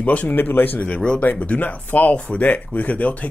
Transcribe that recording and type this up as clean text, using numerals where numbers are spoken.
Emotional manipulation is a real thing, but do not fall for that because they'll take